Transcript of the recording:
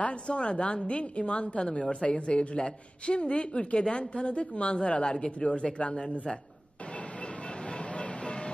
Sonradan din iman tanımıyor sayın seyirciler. Şimdi ülkeden tanıdık manzaralar getiriyoruz ekranlarınıza.